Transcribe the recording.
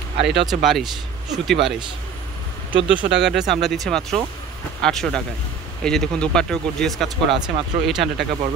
আর এটা হচ্ছে বারিশ, সুতি বারিশ। 1400 টাকার ড্রেস আমরা দিচ্ছি মাত্র 800 টাকায়। এই যে দেখুন দুপাট্টাও গর্জিয়াস কাজ করা আছে, মাত্র 800 টাকা পড়বে।